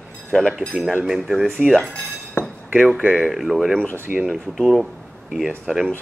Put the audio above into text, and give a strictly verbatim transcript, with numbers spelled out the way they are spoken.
sea la que finalmente decida. Creo que lo veremos así en el futuro y estaremos.